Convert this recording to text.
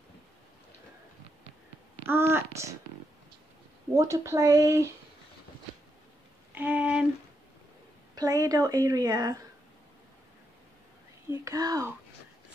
Art, water play, and Play-Doh area. Here you go.